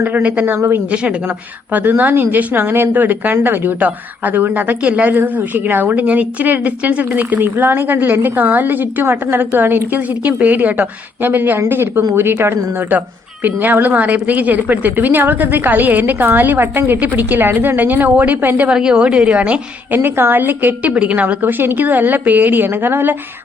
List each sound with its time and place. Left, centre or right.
0.0 s speech: right
0.5 s speech: right
18.7 s a woman's voice: centre
20.0 s speech: right